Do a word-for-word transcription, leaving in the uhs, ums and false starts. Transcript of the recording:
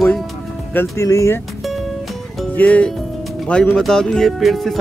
कोई गलती नहीं है। ये भाई मैं बता दूं, ये पेड़ से।